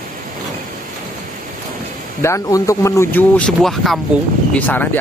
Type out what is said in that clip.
Dan untuk menuju sebuah kampung di sana di